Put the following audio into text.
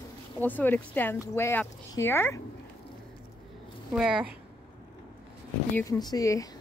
Also, it extends way up here, where you can see.